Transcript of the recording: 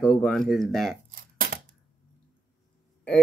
Over on his back.